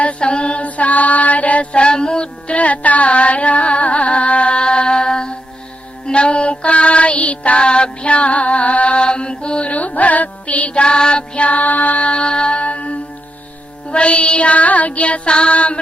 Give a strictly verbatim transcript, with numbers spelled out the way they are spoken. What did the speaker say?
संसार समुद्रतारा नौकायिताभ्यां गुरुभक्तिदाभ्यां वैराग्य।